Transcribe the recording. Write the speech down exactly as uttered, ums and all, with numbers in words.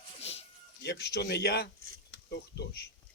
Якщо не я, то хто ж?